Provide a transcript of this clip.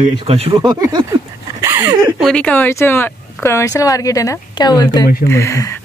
इसका शुरू हो गया। पूरी कमर्शियल मार्केट है ना, क्या बोलते हैं?